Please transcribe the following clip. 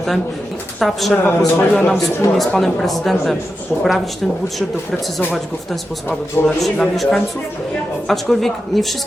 Ta przerwa pozwoliła nam wspólnie z panem prezydentem poprawić ten budżet, doprecyzować go w ten sposób, aby był lepszy dla mieszkańców. Aczkolwiek nie wszystkie